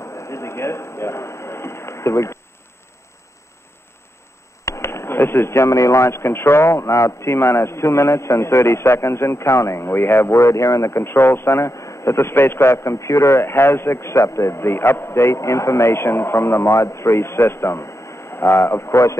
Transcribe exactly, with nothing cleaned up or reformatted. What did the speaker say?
Did they get it? Yeah. Did we? This is Gemini Launch Control, now T minus two minutes and thirty seconds and counting. We have word here in the control center that the spacecraft computer has accepted the update information from the Mod three system. Uh, of course,